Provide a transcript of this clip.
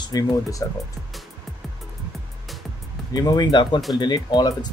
Remove this account. Removing the account will delete all of its